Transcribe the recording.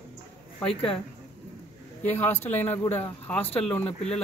పైగా ఏ హాస్టల్ అయినా కూడా హాస్టల్లో ఉన్న పిల్లలు.